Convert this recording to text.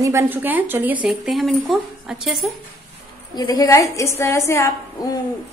बन चुके हैं, चलिए सेकते हैं हम इनको अच्छे से। ये देखिए गाइस, इस तरह से आप।